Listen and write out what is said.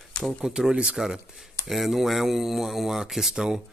Então, controles, cara, não é uma questão.